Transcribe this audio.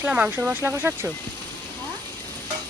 মাংসের মশলা কষাচ্ছ?